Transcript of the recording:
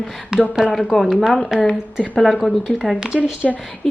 Do pelargonii. Mam tych pelargonii kilka, jak widzieliście, i